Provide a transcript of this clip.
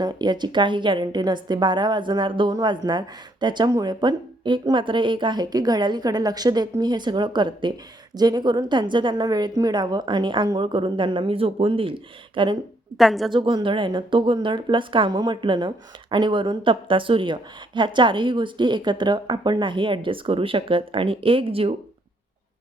याची काही गॅरंटी नसते. 12 वाजणार, 2 वाजणार. त्याच्यामुळे पण एक मात्र एक आहे की घड्याळीकडे लक्ष देत मी हे सगळं करते, जेणेकरून त्यांचं त्यांना वेळेत मिळावं आणि आंघोळ करून त्यांना मी झोपून देईल. कारण त्यांचा जो गोंधळ आहे ना, तो गोंधळ प्लस कामं म्हटलं ना आणि वरून तपता सूर्य, ह्या चारही गोष्टी एकत्र आपण नाही ॲडजस्ट करू शकत. आणि एक जीव.